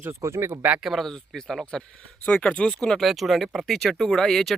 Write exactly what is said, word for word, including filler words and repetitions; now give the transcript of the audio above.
చూసుకోవచ్చు. మీకు back camera చూపిస్తాను ఒకసారి. సో ఇక్కడ చూసుకున్నట్లయితే చూడండి, ప్రతి చెట్టు కూడా ఏ చెట్టు.